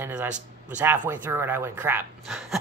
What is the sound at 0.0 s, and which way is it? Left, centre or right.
Speech, centre.